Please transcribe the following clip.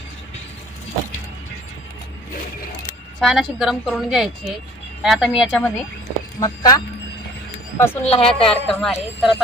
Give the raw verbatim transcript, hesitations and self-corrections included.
छान अशी गरम करून घ्यायची. आणि आता मी याच्यामध्ये मक्का पासून लाह्या तयार करणार आहे. तर आता.